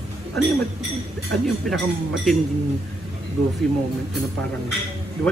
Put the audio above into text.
Ano yung pinakamatinding goofy moment na parang, di ba?